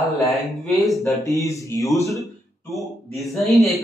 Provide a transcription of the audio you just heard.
Language that is used to design a